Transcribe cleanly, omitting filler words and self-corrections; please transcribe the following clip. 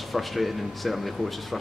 Frustrating, and certainly the coach is frustrated.